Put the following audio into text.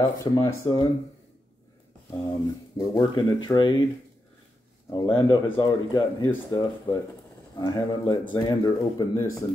Out to my son. We're working a trade. Orlando has already gotten his stuff, but I haven't let Xander open this.